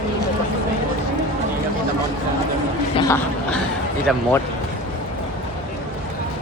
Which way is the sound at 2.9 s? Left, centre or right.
Centre.